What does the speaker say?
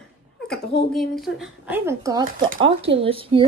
I got the whole gaming set. I even got the Oculus here.